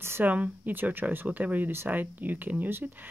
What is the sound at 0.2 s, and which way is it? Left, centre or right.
Speech, right.